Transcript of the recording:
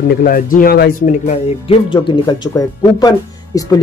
निकला है। जी हाँ गाइस, इसमें निकला है एक गिफ्ट जो कि निकल चुका है कूपन। इस पर।